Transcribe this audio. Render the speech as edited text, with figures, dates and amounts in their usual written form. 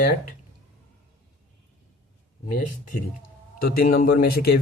At mesh 3। তো 3 নম্বর মেশে।